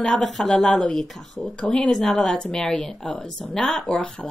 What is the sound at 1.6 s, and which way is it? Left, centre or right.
A woman's voice, centre.